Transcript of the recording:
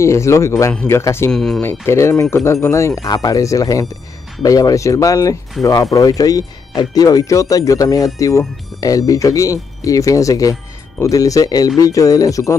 Y es lógico, vean, yo acá sin quererme encontrar con nadie, aparece la gente. Ve, ahí apareció el vale, lo aprovecho ahí, activa bichota, yo también activo el bicho aquí. Y fíjense que utilicé el bicho de él en su contra.